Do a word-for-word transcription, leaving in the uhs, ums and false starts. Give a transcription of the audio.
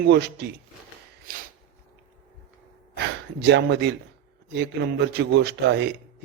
गोष्टी, ज्यामधील एक नंबरची गोष्ट आहे.